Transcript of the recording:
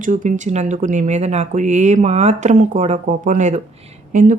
చూపించినందుకు నీ మీద నాకు ఏ మాత్రము కూడా కోపం లేదు. ఎందుకు?